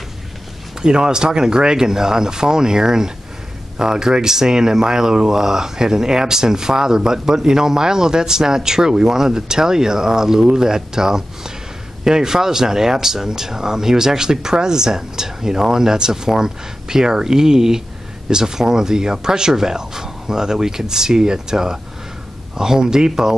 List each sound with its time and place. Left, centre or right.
0.8 s speech: right